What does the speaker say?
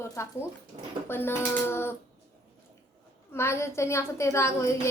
टाकू, पण माझ्याच्याने असं ते राग.